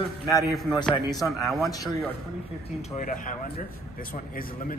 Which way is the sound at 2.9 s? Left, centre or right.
Left.